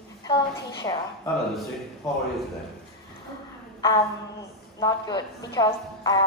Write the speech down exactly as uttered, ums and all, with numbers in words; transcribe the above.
Hello, teacher. Hello, Lucy. How are you today? I'm not good because I.